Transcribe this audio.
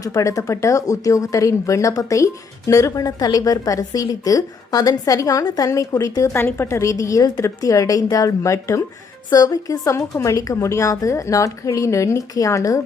படுத்தப்பட்ட உத்தியோகத்தரின் விண்ணப்பத்தை நிறுவன தலைவர் பரிசீலித்து அதன் சரியான தன்மை குறித்து தனிப்பட்ட ரீதியில் திருப்தி அடைந்தால் மட்டும் சேவைக்கு சமூகம் அளிக்க முடியாத நாட்களின் எண்ணிக்கையான.